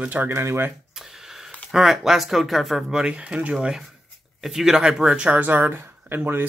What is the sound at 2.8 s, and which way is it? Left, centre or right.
Speech, centre.